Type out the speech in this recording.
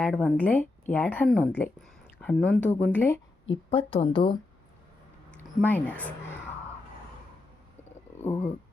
ಎರಡು ಒಂದಲೇ ಎರಡು ಹನ್ನೊಂದಲೇ, 11 ಗುಂಡ್ಲೆ 21 ಮೈನಸ್.